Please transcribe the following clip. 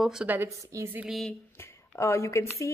So that it's easily you can see.